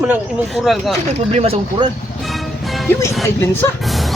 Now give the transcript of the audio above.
Man ang imong kural ka. May problema sa akong kural. Hiwi ay linsa.